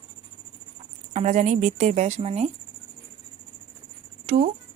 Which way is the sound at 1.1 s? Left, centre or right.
Right.